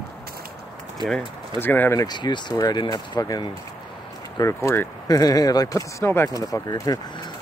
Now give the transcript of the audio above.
Damn it. I was gonna have an excuse to where I didn't have to fucking go to court. Like, put the snow back, motherfucker.